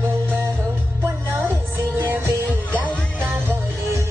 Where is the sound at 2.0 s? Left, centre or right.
Right.